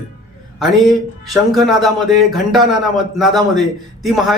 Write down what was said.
आणि शंखनादामध्ये, घंटानादामध्ये ती.